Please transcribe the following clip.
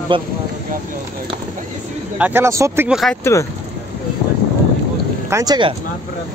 Akalar, sotdikmi, qaytdimi? Qanchaga?